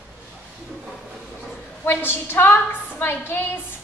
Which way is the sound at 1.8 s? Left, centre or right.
Left.